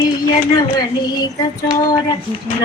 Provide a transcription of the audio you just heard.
నవనీత చోర.